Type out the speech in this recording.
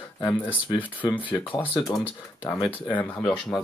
Swift 5 hier kostet. Und damit haben wir auch schon mal